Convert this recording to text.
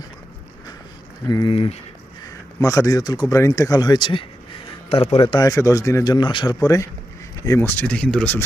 মা খাদিজাতুল কুবরার ইন্তেকাল হয়েছে। তারপরে তায়েফে 10 দিনের জন্য আসার পরে এই মসজিদে কিন্তু রসুল।